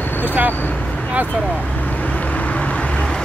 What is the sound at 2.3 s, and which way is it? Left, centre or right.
Vehicle, left.